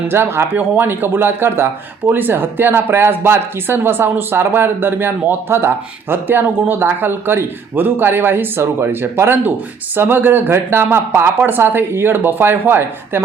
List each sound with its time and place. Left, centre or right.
0.1 s speech: right